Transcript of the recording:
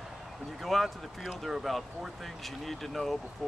When you go out to the field, there are about four things you need to know before.